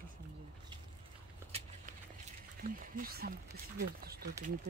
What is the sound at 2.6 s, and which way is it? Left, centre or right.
Speech, right.